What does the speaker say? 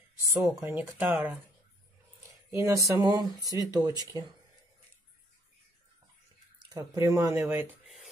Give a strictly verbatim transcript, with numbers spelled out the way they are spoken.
Сока, нектара. И на самом цветочке. Как приманивает.